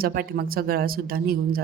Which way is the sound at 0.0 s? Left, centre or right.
Right.